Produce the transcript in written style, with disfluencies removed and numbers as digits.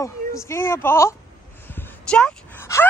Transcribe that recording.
He's getting a ball. Jack, hi!